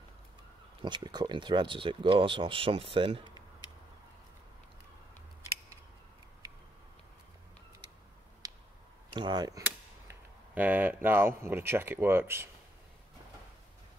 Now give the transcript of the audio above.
Must be cutting threads as it goes or something. Right. Now I'm going to check it works.